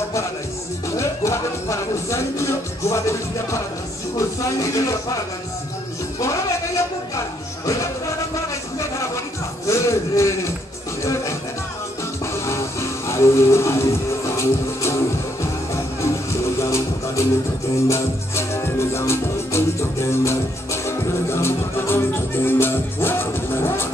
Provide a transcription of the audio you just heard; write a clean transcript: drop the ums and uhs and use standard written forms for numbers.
Paradise. Gubadde mu paradise. Gubadde bintu bya paradise. Engeri ya paradise. Olaba engeri ya kuggala. Olina kuggala na paradise kuleetera bwanika.